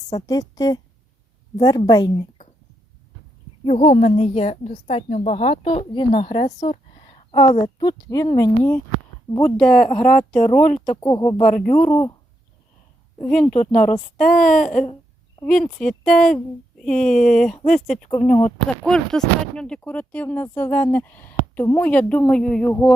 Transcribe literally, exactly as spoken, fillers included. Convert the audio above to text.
Садити вербейник. Його в мене є достатньо багато, він агресор, але тут він мені буде грати роль такого бордюру. Він тут наросте, він цвіте, і листячко в нього також достатньо декоративне, зелене, тому я думаю, його.